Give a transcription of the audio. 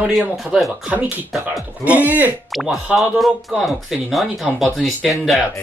の理由も例えば髪切ったからとか、お前ハードロッカーのくせに何単発にしてんだよ。